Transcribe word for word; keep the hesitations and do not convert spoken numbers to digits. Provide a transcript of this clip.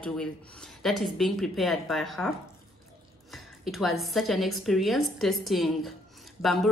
With that is being prepared by her. It was such an experience tasting bamboo.